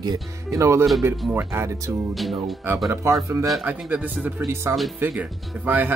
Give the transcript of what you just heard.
Get, you know, a little bit more attitude, you know. But apart from that, I think that this is a pretty solid figure. If I